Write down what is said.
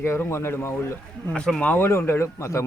ఎకరం కొన్నాడు మా ఊళ్ళో. అసలు మా వాడు ఉండాడు, మా తమ్ముడు.